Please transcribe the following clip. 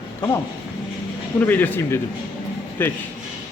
Tamam. Bunu belirteyim dedim. Peki.